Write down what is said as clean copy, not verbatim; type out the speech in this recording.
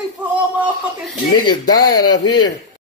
Full motherfucking shit. Niggas dying up here.